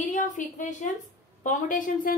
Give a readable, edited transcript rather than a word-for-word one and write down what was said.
Theory of equations, permutations and